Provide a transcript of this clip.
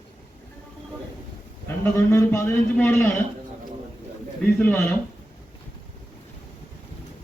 290 15 മോഡലാണ്, ഡീസൽ വാഹനം.